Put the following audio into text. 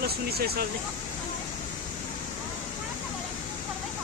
सुनिसक्यो सबले।